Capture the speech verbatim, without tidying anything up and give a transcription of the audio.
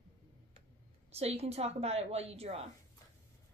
So you can talk about it while you draw.